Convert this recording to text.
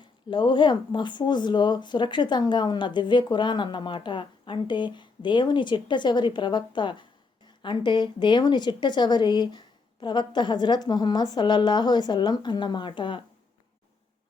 లౌహె మహ్ఫూజ్లో సురక్షితంగా ఉన్న దివ్య ఖురాన్ అన్నమాట. అంటే దేవుని చిట్ట చివరి ప్రవక్త హజ్రత్ ముహమ్మద్ సల్లల్లాహు అలైహి వసల్లం అన్నమాట.